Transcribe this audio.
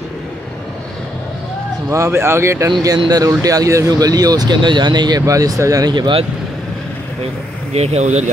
वहाँ पे आगे टर्न के अंदर उल्टे हाथ की तरफ जो गली है उसके अंदर जाने के बाद, इस तरह जाने के बाद गेट है, उधर।